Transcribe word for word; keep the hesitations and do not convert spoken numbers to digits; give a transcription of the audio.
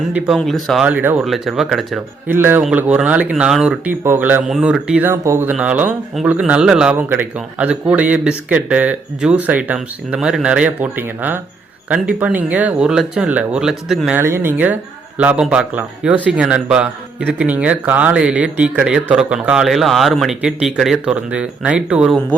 கண்டிப்பாக உங்களுக்கு சாலிடாக ஒரு லட்ச ரூபா கிடச்சிரும். இல்லை உங்களுக்கு ஒரு நாளைக்கு நானூறு டீ போகலை, முந்நூறு டீ தான் போகுதுனாலும் உங்களுக்கு நல்ல லாபம் கிடைக்கும். அது கூடயே biscuit, juice items இந்த மாதிரி நிறைய போட்டிங்கன்னா கண்டிப்பாக நீங்கள் ஒரு லட்சம் இல்லை, ஒரு லட்சத்துக்கு மேலேயே நீங்கள் லாபம் பார்க்கலாம். யோசிங்க நண்பா. இதுக்கு நீங்கள் காலையிலேயே டீ கடையை திறக்கணும். காலையில் ஆறு மணிக்கே டீ கடையை திறந்து நைட்டு ஒரு ஒம்பது.